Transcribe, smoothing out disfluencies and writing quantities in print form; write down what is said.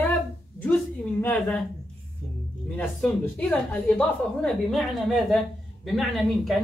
جزء من ماذا؟ من السندس. إذا الإضافة هنا بمعنى ماذا؟ بمعنى من. كأن.